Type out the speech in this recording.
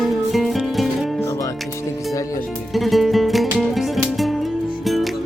Ama ateş de güzel yanıyor. Baksana.